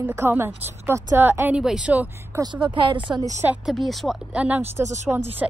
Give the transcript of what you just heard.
In the comments. But anyway, so Kristoffer Pedersen is set to be announced as a Swansea City.